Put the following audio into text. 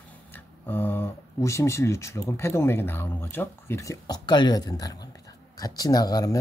우심실 유출로, 그럼 폐동맥이 나오는 거죠. 그게 이렇게 엇갈려야 된다는 겁니다. 같이 나가면.